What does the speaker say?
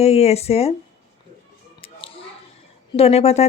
গিয়েছে। ধনে পাতা।